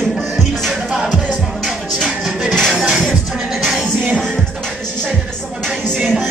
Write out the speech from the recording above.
Even certified players fall in love with you. Baby girl got hips turning the games in. That's the way that she shake it, it's so amazing.